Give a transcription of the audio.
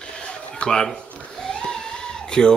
E claro que eu